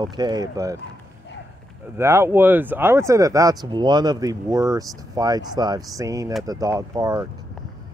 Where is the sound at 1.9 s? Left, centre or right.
Centre.